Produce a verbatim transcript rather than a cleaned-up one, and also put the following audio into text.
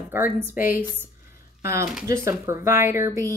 Garden space, um, just some provider beans.